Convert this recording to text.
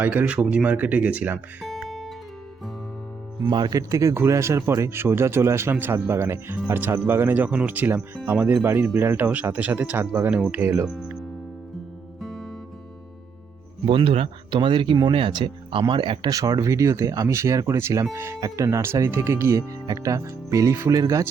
পাইকারি সবজি মার্কেটে গেছিলাম। মার্কেট থেকে ঘুরে আসার পরে সোজা চলে আসলাম ছাদ বাগানে। আর ছাদ বাগানে যখন উঠছিলাম, আমাদের বাড়ির বিড়ালটাও সাথে সাথে ছাদ বাগানে উঠে এলো। বন্ধুরা, তোমাদের কি মনে আছে আমার একটা শর্ট ভিডিওতে আমি শেয়ার করেছিলাম একটা নার্সারি থেকে গিয়ে একটা বেলি ফুলের গাছ।